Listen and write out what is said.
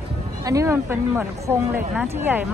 อันนี้มันเป็นเหมือนโครงเหล็กนะที่ใหญ่